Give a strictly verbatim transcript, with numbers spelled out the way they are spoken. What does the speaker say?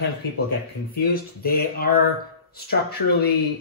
Sometimes people get confused. They are structurally